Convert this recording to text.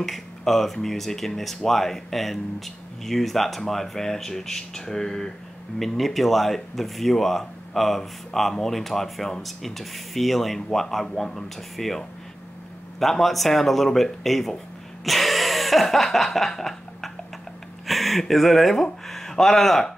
Of music in this way and use that to my advantage to manipulate the viewer of our Morningtide films into feeling what I want them to feel. That might sound a little bit evil. Is it evil? I don't know.